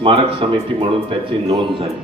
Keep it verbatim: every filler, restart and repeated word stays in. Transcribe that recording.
स्मारक समिती म्हणून त्याची नोंद झाली.